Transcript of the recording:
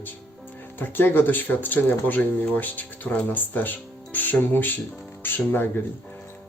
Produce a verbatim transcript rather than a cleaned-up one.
Takiego doświadczenia Bożej miłości, która nas też przymusi, przynagli.